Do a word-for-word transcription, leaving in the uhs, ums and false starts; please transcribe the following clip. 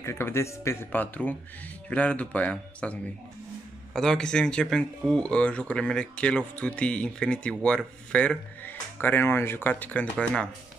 Cred că vedeți P S patru și vi le arăt după aia. Stați un pic. A doua chestie, începem cu uh, jocurile mele Call of Duty Infinite Warfare, care nu am jucat pentru că, na,